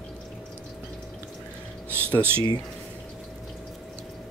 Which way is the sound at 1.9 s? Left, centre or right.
Right.